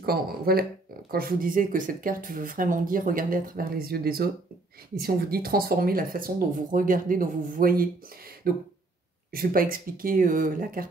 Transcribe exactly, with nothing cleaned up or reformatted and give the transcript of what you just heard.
Quand, voilà, quand je vous disais que cette carte veut vraiment dire regarder à travers les yeux des autres, ici on vous dit transformer la façon dont vous regardez, dont vous voyez. Donc, je ne vais pas expliquer euh, la carte.